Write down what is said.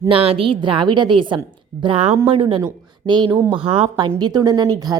నాది ద్రావిడ దేశం, బ్రాహ్మణునను, నేను మహాపండితుడనని.